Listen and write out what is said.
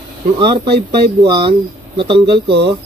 Yung R551, natanggal ko.